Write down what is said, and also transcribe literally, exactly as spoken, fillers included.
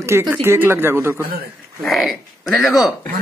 Cake cake लग जाएगा उधर को। उधर देखो।